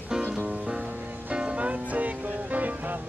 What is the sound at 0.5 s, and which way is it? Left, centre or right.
Music, centre.